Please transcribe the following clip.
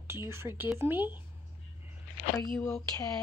Do you forgive me? Are you okay?